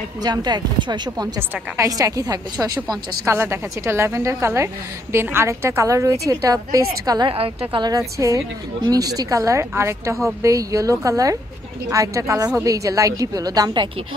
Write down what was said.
জামটা একই 650 টাকা, প্রাইসটা একই থাকবে 650। কালার দেখাচ্ছে, এটা ল্যাভেন্ডার কালার, দেন আরেকটা কালার রয়েছে এটা পেস্ট কালার, আরেকটা কালার আছে মিষ্টি কালার, আরেকটা হবে ইয়েলো কালার, আরেকটা কালার হবে এই যে light deep yellow. দামটা একই।